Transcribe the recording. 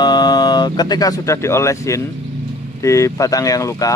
Ketika sudah diolesin di batang yang luka,